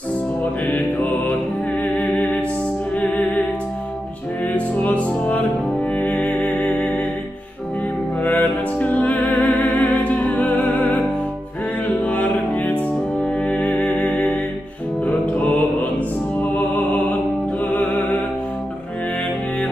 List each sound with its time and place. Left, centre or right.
1.0 s music: centre
4.5 s music: centre
6.1 s music: centre
8.3 s music: left
12.1 s music: centre
13.2 s music: centre
13.7 s music: centre
13.9 s music: centre
16.3 s music: left